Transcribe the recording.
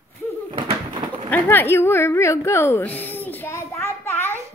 I thought you were a real ghost. Because I found.